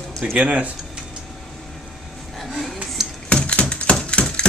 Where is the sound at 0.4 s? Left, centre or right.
Right.